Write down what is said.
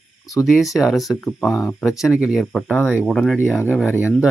சுதேசி அரசுக்கு பிரச்சனைகள் ஏற்பட்டால் அதை உடனடியாக வேறு எந்த